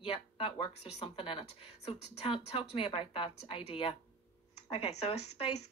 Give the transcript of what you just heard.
Yep, that works. There's something in it. So talk to me about that idea. Okay, so a space